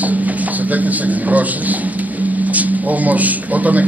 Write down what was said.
Σε τέτοιες εκδηλώσεις, όμως όταν